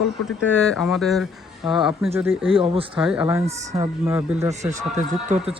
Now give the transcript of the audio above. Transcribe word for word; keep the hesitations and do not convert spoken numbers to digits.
প্রকল্পটিতে আমাদের আপনি যদি এই অবস্থায় অ্যালায়েন্স বিল্ডার্সের সাথে যুক্ত হতে।